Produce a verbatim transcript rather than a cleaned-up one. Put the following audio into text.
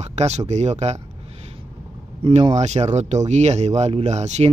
Caso que dio acá no haya roto guías de válvulas asientos.